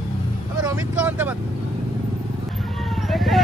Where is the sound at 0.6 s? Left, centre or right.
Centre.